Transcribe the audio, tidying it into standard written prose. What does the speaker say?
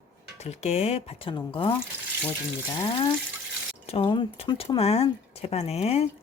들깨 받쳐 놓은 거 부어줍니다. 좀 촘촘한 채반에.